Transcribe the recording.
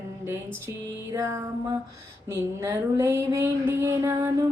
கண்டேன் ஸ்ரீராமா, நின்னருளை வேண்டிய நானும்.